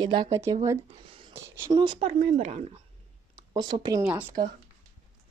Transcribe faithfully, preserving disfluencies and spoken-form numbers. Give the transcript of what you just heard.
Dacă te văd. Și mi-o spart membrana. O să o primească.